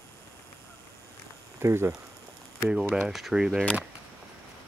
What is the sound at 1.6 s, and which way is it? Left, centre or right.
Speech, right.